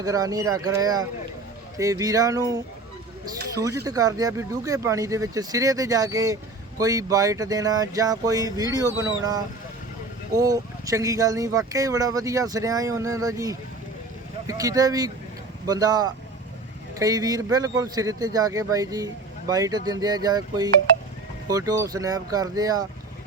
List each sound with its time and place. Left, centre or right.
0.0 s speech: centre